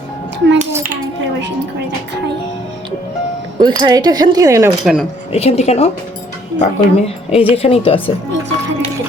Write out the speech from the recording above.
তোমাদের এটা আমি পরিবেশন করে দেখাই। ওইখানে এটা এখান থেকে নাও কেন? এখান থেকে কেন? পাগল মেয়ে, এই যেখানেই তো আছে। এই যেখানে।